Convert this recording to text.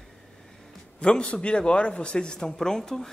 Vamos subir agora, vocês estão prontos?